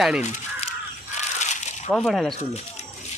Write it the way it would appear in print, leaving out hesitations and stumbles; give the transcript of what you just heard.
ଜାଣିନି। କ'ଣ ପଢ଼ା ହେଲା ସ୍କୁଲରେ?